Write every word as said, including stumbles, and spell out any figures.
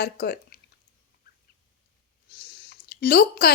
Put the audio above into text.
कर. लोक.